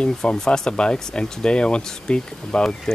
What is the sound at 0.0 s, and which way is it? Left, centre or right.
Speech, centre.